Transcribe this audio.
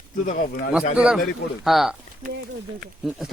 ಮಸ್ತ್. ಹಾ.